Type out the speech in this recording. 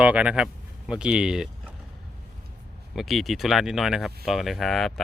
ต่อกันนะครับ เมื่อกี้ติดธุระนิดหน่อยนะครับ ต่อกันเลยครับ